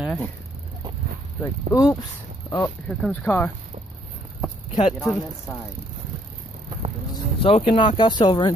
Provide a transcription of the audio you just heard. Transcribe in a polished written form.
It's like, oops. Oh, here comes a car. Cut to the Get on this side. Get on this side. So it can knock us over.